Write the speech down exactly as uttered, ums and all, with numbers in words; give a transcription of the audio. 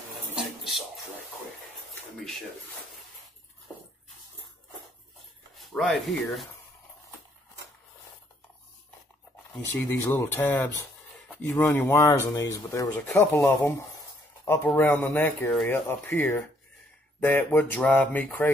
Let me take this off right quick. Let me show you. Right here, you see these little tabs. You run your wires on these, but there was a couple of them up around the neck area up here that would drive me crazy.